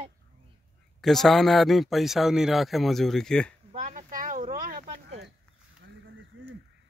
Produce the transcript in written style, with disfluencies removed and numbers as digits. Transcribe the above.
किसान आदमी पैसा नहीं रखे मजदूरी के। बामे का हो रहा है अपन के।